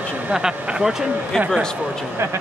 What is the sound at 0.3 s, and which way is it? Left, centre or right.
Speech, centre.